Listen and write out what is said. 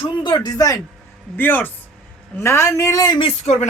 সুন্দর design viewers, না নিলেই মিস করবেন।